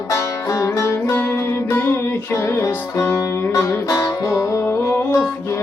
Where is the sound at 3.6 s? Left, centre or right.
Left.